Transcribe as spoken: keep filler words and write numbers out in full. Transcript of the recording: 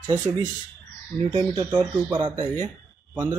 छः सौ बीस Newton metre torque के ऊपर आता है ये। पंद्रह।